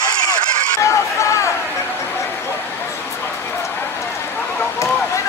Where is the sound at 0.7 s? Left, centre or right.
Left.